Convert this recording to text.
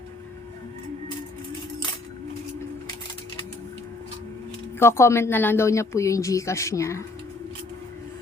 Ko-comment na lang daw niya po yung GCash niya.